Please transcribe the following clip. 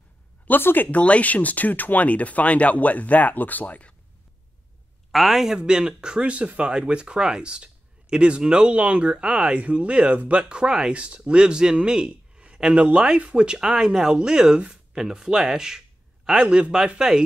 Let's look at Galatians 2:20 to find out what that looks like. I have been crucified with Christ. It is no longer I who live, but Christ lives in me. And the life which I now live in the flesh, I live by faith.